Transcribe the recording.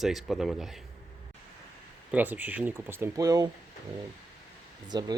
I składamy dalej. Prace przy silniku postępują. Zabraliśmy.